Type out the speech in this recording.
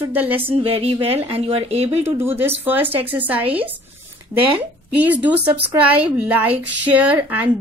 The lesson very well and you are able to do this first exercise, then please do subscribe, like, share and